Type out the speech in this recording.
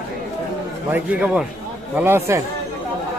ভাই, কি খবর, ভালো আছেন?